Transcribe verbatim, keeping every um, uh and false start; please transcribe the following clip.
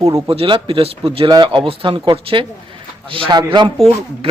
উপজেলা, পিরোজপুর জেলায় অবস্থান করছে সাগ্রামপুর।